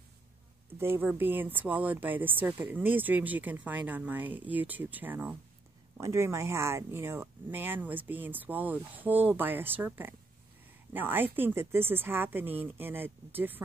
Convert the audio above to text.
They were being swallowed by the serpent. And these dreams you can find on my YouTube channel. One dream I had, you know, man was being swallowed whole by a serpent. Now, I think that this is happening in a different